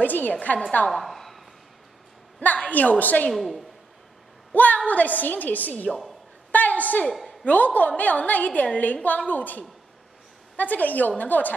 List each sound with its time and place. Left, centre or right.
0.0 s a woman's voice: left
0.8 s a sound: centre
2.4 s a woman's voice: left
3.3 s a woman's voice: centre
4.8 s a woman's voice: left
6.5 s a sound: left
7.1 s a woman's voice: centre
7.4 s a woman's voice: left